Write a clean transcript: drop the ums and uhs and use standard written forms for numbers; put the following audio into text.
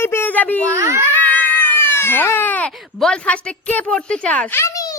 পেয়ে যাবি। হ্যাঁ, বল ফার্স্টে কে পড়তে চাস?